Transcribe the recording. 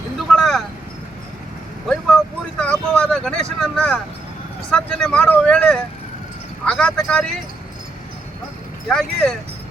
ಹಿಂದೂಗಳ ವೈಭವಪೂರಿತ ಹಬ್ಬವಾದ ಗಣೇಶನನ್ನ ವಿಸರ್ಜನೆ ಮಾಡುವ ವೇಳೆ ಆಘಾತಕಾರಿಯಾಗಿ.